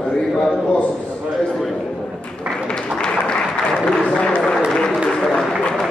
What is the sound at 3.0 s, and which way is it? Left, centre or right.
Applause, centre.